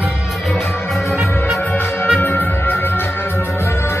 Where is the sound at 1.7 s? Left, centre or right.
Left.